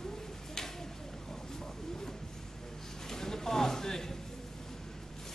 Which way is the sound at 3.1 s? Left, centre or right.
Centre.